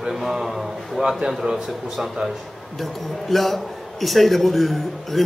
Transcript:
Vraiment pour atteindre ce pourcentage. D'accord. Là, essaye d'abord de.